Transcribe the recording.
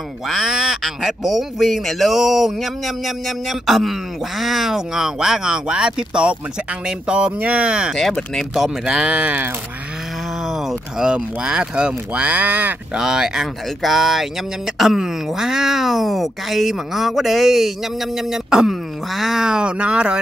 Quá, ăn hết 4 viên này luôn. Nhâm nhâm nhâm nhâm nhâm. Wow, ngon quá, ngon quá. Tiếp tục mình sẽ ăn nem tôm nha. Xé bịch nem tôm này ra. Wow, thơm quá, thơm quá. Rồi ăn thử coi. Nhâm nhâm nhâm. Wow, cay mà ngon quá đi. Nhâm nhâm nhâm nhâm. Wow, no rồi.